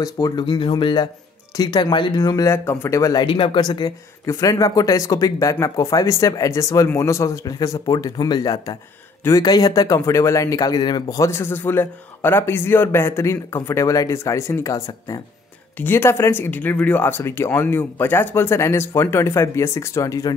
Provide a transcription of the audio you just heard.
Sport looking देखने को मिल रहा है, ठीक ठाक माइलेज देखने को मिल रहा है, कंफर्टेबल राइडिंग में आप कर सके कि फ्रंट में आपको टेलीस्कोपिक, बैक में आपको 5 step adjustable monoshock suspension का सपोर्ट देखने को मिल जाता है, जो कि कई हद तक कंफर्टेबल राइड निकाल के देने में बहुत ही सक्सेसफुल है और आप इजीली और बेहतरीन कंफर्टेबल राइड इस गाड़ी से निकाल सकते हैं। तो ये था फ्रेंड्स एक डिटेल वीडियो आप सभी की all new Bajaj Pulsar NS 125 BS6 2020।